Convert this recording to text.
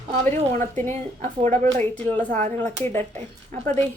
അവർ ഓണത്തിന് അഫോർഡബിൾ റേറ്റിലുള്ള സാധനങ്ങളൊക്കെ ഇടട്ടെ. അപ്പോൾ അതേ.